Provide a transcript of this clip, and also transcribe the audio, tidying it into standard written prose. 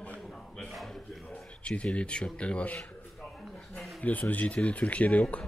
GT50 tişörtleri var. Biliyorsunuz GT50 Türkiye'de yok.